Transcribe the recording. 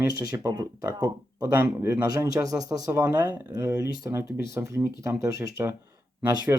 Jeszcze się podałem narzędzia zastosowane, listę na YouTube, są filmiki, tam też jeszcze na świeżo.